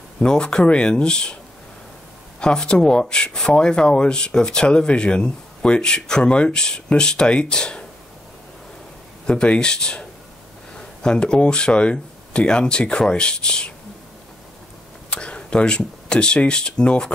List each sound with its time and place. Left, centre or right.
0.2 s speech: centre
2.4 s speech: centre
9.2 s speech: centre
15.0 s speech: left